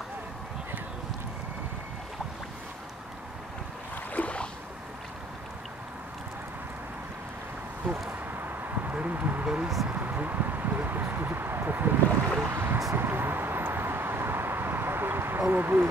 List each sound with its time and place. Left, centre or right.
4.1 s boat: left
8.6 s a sound: right
12.9 s vehicle: right